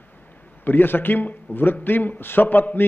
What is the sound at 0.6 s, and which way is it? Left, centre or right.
A man's voice, left.